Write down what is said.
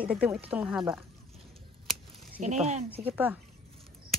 Idagdag mo ito itong mahaba. Sige pa. Yan. Sige pa.